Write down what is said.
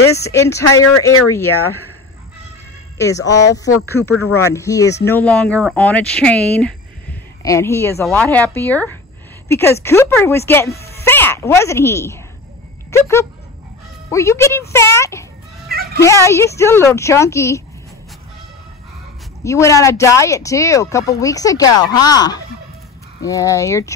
This entire area is all for Cooper to run. He is no longer on a chain, and he is a lot happier because Cooper was getting fat, wasn't he? Coop, Coop, were you getting fat? Yeah, you're still a little chunky. You went on a diet too a couple weeks ago, huh? Yeah, you're